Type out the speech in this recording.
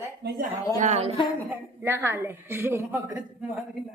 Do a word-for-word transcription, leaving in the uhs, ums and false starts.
ના હાલે, ના હાલે. મગજ મારી.